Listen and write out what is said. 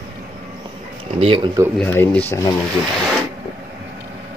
Jadi untuk gain di sana mungkin harus cukup.